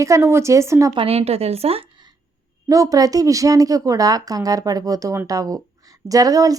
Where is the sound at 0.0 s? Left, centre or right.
Right.